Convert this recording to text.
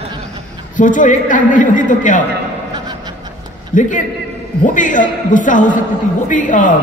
सोचो एक टांग नहीं होगी तो क्या होगा। लेकिन वो भी गुस्सा हो सकती थी, वो भी।